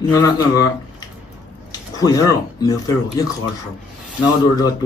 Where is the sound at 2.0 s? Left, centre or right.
Centre.